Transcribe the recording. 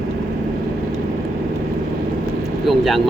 ลงยาง